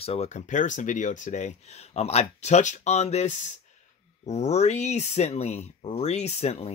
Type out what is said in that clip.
So a comparison video today. I've touched on this recently.